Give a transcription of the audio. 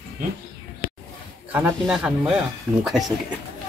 खानापिना खानुभयो? म खाइसकेँ।